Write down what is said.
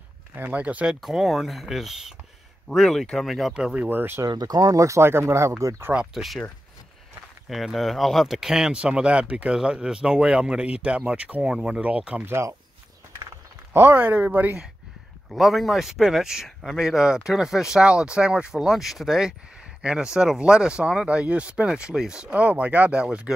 And like I said, corn is really coming up everywhere. So the corn looks like I'm going to have a good crop this year. And I'll have to can some of that because there's no way I'm going to eat that much corn when it all comes out. All right, everybody. Loving my spinach. I made a tuna fish salad sandwich for lunch today. And instead of lettuce on it, I used spinach leaves. Oh my God, that was good.